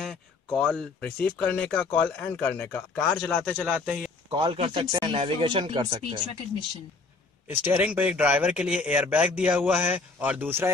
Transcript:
हैं call receive करने का, कॉल एंड करने का। कार चलाते चलाते ही कॉल कर सकते हैं, नेविगेशन कर सकते हैं। स्टीयरिंग पे एक ड्राइवर के लिए एयरबैग दिया हुआ है और दूसरा।